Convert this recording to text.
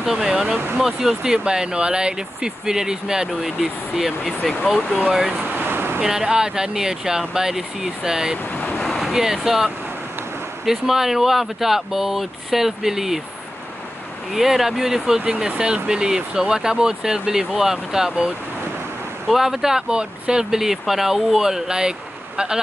To me, you must use to it by now. I like the fifth video this me I do with this same effect. Outdoors, in the art of nature, by the seaside. Yeah, so this morning we want to talk about self-belief. Yeah, that beautiful thing, the self-belief. So what about self-belief we want to talk about? We want to talk about self-belief on a whole, like a